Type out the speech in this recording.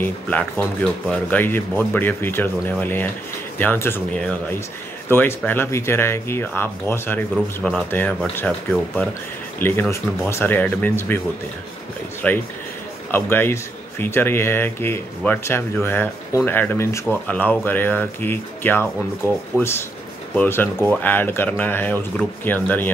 Platform के ऊपर। Guys ये बहुत बढ़िया फीचर्स होने वाले हैं, ध्यान से सुनिएगा गाइस। तो गाइस पहला फीचर है कि आप बहुत सारे ग्रुप्स बनाते हैं व्हाट्सएप के ऊपर, लेकिन उसमें बहुत सारे एडमिन्स भी होते हैं गाइस, राइट। अब गाइस फीचर ये है कि व्हाट्सएप जो है उन एडमिन्स को अलाउ करेगा कि क्या उनको उस पर्सन को ऐड करना है उस ग्रुप के अंदर या।